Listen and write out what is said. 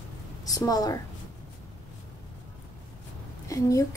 smaller. And you